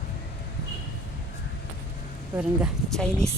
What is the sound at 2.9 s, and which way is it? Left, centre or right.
Speech, centre.